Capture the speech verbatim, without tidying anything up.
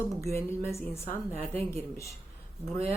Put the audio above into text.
Bu güvenilmez insan nereden girmiş? Buraya?